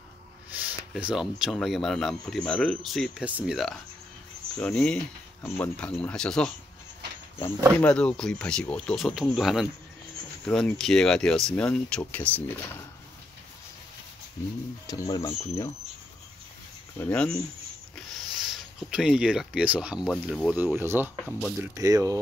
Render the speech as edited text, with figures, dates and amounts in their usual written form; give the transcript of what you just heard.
그래서 엄청나게 많은 안프리마를 수입했습니다. 그러니 한번 방문하셔서 안프리마도 구입하시고 또 소통도 하는 그런 기회가 되었으면 좋겠습니다. 정말 많군요. 그러면 소통의 기회를 갖기 위해서 한 번들 모두 오셔서 한 번들 봬요.